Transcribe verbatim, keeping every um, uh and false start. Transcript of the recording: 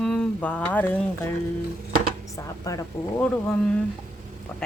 வாருங்கள், சாப்பாடை போடுவோம்.